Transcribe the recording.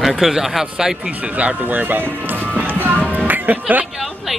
Because I have side pieces I have to worry about. You can make your own plate.